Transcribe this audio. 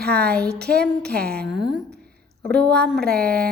ทยเข้มแข็ง ร่วมแร